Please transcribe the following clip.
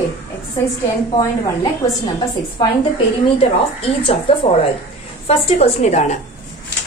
Exercise 10.1 question number 6. Find the perimeter of each of the following. First question ഇതാണ്.